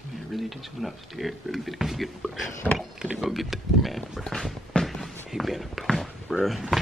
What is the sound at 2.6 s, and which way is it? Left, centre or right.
Speech, left.